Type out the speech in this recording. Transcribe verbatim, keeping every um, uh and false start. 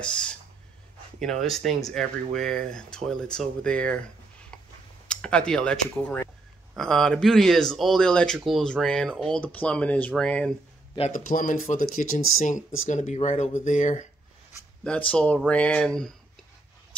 You know, this thing's everywhere. Toilets over there. Got the electrical ran. Uh, the beauty is all the electrical is ran, all the plumbing is ran. Got the plumbing for the kitchen sink that's gonna be right over there. That's all ran.